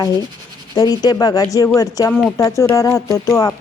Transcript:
आहे. तर इथे बघा, जे वरचा मोठा चुरा राहतो तो.